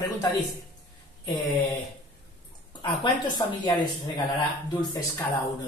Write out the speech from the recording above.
Pregunta dice, ¿a cuántos familiares regalará dulces cada uno?